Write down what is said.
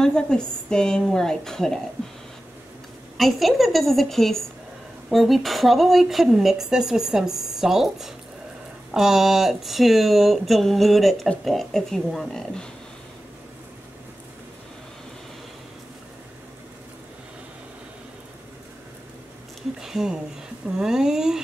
Not exactly staying where I put it. I think that this is a case where we probably could mix this with some salt to dilute it a bit if you wanted. Okay, I